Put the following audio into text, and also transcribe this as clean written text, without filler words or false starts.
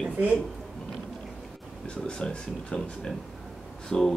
Is it? These are the signs, symptoms, and so.